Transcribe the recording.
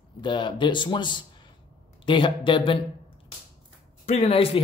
The Smoants, they've been pretty nicely